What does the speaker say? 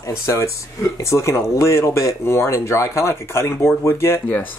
And so it's looking a little bit worn and dry, kind of like a cutting board would get. Yes.